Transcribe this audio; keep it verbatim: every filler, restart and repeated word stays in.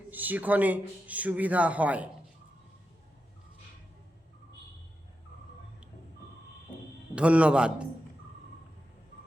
শিখনে সুবিধা হয়। ধন্যবাদ।